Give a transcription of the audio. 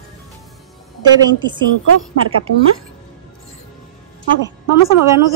De 25, marca Puma. Ok, vamos a movernos.